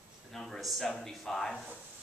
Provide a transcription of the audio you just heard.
The number is 75.